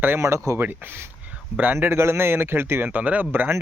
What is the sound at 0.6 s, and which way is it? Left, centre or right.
Speech, right.